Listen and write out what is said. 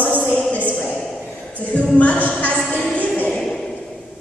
Say it this way: to whom much has been given,